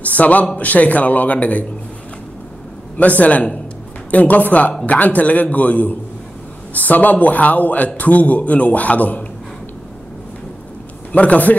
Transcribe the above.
Sabab shay kale looga dhigay. Masalan, in qofka gacanta laga gooyo sabab waxaa u ah tuugo inuu waxado. Marka.